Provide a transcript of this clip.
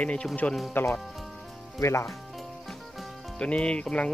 ในชุมชนตลอด เวลา ตัวนี้กำลัง